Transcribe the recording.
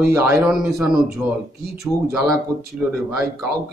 ওই আয়রন মেশানো জল, কি চোখ জ্বালা করছিল রে ভাই, কাউকে।